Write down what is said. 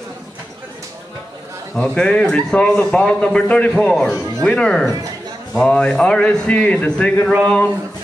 Okay, result of bout number 34. Winner by RSC in the second round.